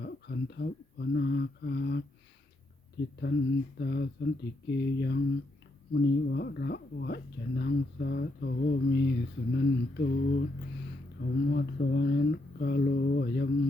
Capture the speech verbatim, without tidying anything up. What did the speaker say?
คันธัพพนาคา ติฏฐันตาสันติเกยัง มุนิวะระวะจะนังสาธโวเมสุนันตุ ธัมมัสสวนะกาโล อะยัม